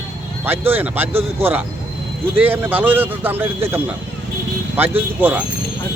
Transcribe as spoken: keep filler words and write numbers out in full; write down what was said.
বাধ্য হয় না, বাধ্য যদি করা, যদি এমনি ভালো হয়ে যেত তো আমরা এটা যেতাম না, বাধ্য যদি করা।